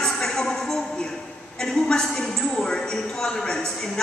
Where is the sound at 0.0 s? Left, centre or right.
Centre.